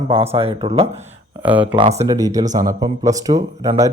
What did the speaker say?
പാസ്സായിട്ടുള്ള ക്ലാസ്സിന്റെ ഡീറ്റെയിൽസ് ആണ്. അപ്പം +2 2000.